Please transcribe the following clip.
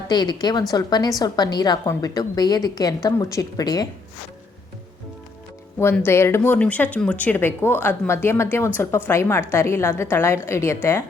ಮತ್ತು ಇದಕ್ಕೆ ಒಂದು ಸ್ವಲ್ಪನೇ ಸ್ವಲ್ಪ ನೀರು ಹಾಕ್ಕೊಂಡ್ಬಿಟ್ಟು ಬೇಯೋದಕ್ಕೆ ಅಂತ ಮುಚ್ಚಿಟ್ಬಿಡಿ. ಒಂದು 2-3 ನಿಮಿಷ ಮುಚ್ಚಿಡಬೇಕು. ಅದು ಮಧ್ಯೆ ಮಧ್ಯೆ ಒಂದು ಸ್ವಲ್ಪ ಫ್ರೈ ಮಾಡ್ತಾರೆ, ಇಲ್ಲಾಂದರೆ ತಳ ಹಿಡಿಯುತ್ತೆ.